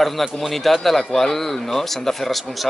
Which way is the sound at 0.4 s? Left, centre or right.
Centre.